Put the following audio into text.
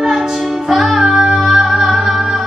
Cinta.